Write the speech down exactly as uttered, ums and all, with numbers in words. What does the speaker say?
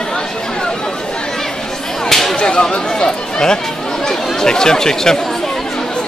Çek Ahmet Usta. He? Çekeceğim çekeceğim.